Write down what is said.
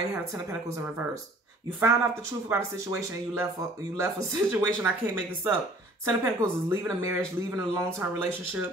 You have Ten of Pentacles in reverse. You found out the truth about a situation and you left a situation. I can't make this up. Ten of Pentacles is leaving a marriage, leaving a long-term relationship.